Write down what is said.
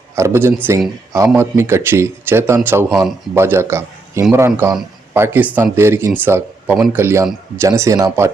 ஹர்பஜன் சிங், ஆம் ஆத்மி கட்சி, சேத்தான் சௌஹான், பாஜக. இம்ரான் கான், பாகிஸ்தான் தேரிக் இன்சாப், பவன் கல்யாண், ஜனசேனா பார்ட்டி.